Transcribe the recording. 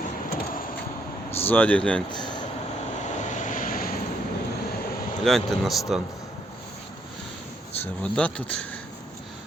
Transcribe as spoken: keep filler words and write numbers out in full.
Ззаді гляньте. Гляньте на стан. Це вода тут.